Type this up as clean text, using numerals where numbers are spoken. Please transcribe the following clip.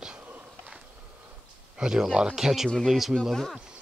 I do a lot of catch and release. We love it.